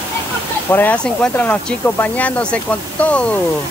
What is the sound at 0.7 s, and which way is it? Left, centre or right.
Speech, centre.